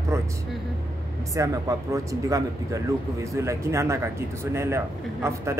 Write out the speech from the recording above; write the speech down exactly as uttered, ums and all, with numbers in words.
Approach. Mhm. Msee amekuapproach ndio amepiga look vizuri, lakini hana kakitu, so unaelewa? Mhm. After.